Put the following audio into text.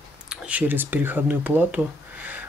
Через переходную плату.